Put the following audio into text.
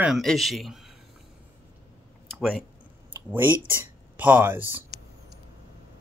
Is she? Wait. Wait. Pause.